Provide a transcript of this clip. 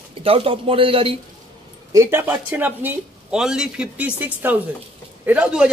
এটাও top model গাড়ি। এটা পাচ্ছেন আপনি অনলি 56,000। এটাও দু।